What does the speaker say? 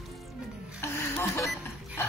ไม่ได้